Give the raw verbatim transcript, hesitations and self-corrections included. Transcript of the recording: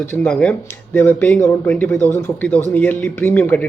வச்சிருந்தாங்க. They were paying around twenty five thousand, fifty thousand yearly premium கட்டிட்டு.